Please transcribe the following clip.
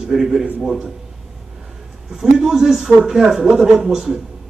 Very, very important. If we do this for kafir, what about Muslim?